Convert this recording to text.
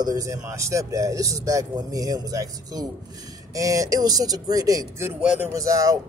And my stepdad. This was back when me and him was actually cool. And it was such a great day. Good weather was out.